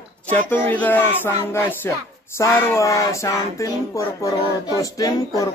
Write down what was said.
ಚತುರ್ವಿಧ ಸಂಘಸ್ಯ ಸರ್ವ ಶಾಂತಿಂ ಕುರು ಕುರು ತುಷ್ಟಿಂ ಕುರು.